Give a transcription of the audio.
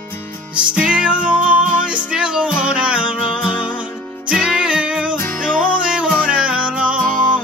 You're still the one, you're still the one I run to, the only one I long.